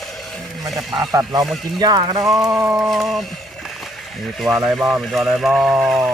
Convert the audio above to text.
มันจะพาสัตว์เรามากินหญ้ากันนะครับ มีตัวอะไรบ้างมีตัวอะไรบ้า